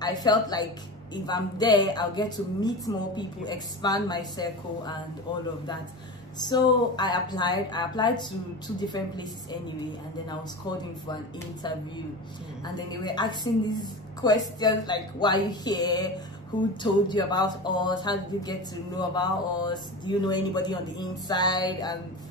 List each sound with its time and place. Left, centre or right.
0.0 s speech: centre
12.6 s speech: centre